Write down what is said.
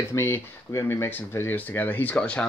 With me, we're going to be making some videos together. He's got a channel.